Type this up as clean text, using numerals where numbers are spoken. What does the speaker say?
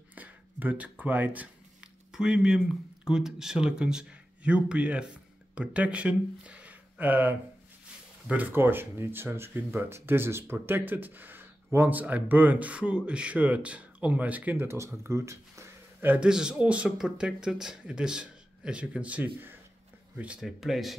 but quite premium, good silicones, UPF protection. But of course you need sunscreen, but this is protected. Once I burned through a shirt on my skin, that was not good. This is also protected. It is, as you can see, which they place.